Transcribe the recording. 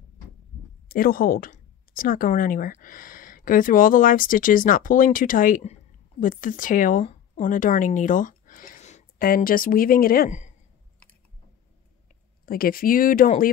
It'll hold. It's not going anywhere. Go through all the live stitches, not pulling too tight with the tail on a darning needle, and just weaving it in. Like if you don't leave